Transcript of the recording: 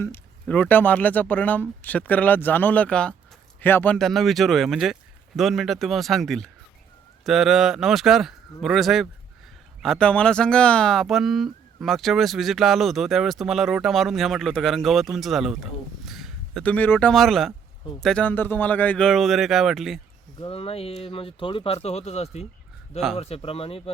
रोटा मारल्याचा परिणाम शेतकऱ्याला जाणवला का हे आपण त्यांना विचारूया, म्हणजे 2 मिनिटात तुम्हाला सांगतील. तर नमस्कार बोरोडे साहेब, आता मला सांगा, आपण मागच्या वेळेस विजिटला आलो होतो त्यावेळेस तुम्हाला रोटा मारून घ्या म्हटलं होतं, कारण गवत तुमचं झालं होतं. तर तुम्ही रोटा मारला, हो. त्याच्यानंतर तुम्हाला काही गळ वगैरे काय वाटली? गळ नाही, हे म्हणजे थोडीफार तर होतच असती दरवर्षाप्रमाणे, पण.